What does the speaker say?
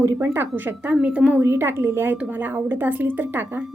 पण टाकू शकता. मी तर मोहरी टाकलेली आहे, तुम्हाला आवडत असली तर टाका.